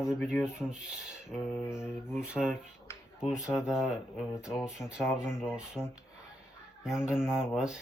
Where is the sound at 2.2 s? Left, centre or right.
Centre.